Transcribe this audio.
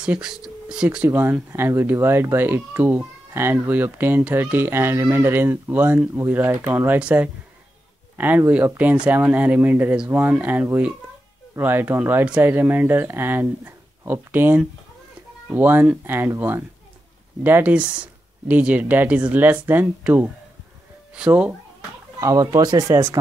661 and we divide by it 2 and we obtain 30, and remainder in 1 we write on right side, and we obtain 7 and remainder is 1, and we write on right side remainder and obtain 1 and 1. That is digit that is less than 2. So our process has